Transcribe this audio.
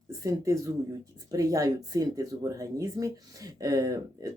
Синтезують, сприяють синтезу в організмі.